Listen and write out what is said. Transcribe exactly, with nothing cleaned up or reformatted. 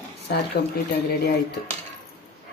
ಸಾರು ಕಂಪ್ಲೀಟಾಗಿ ರೆಡಿ ಆಯಿತು.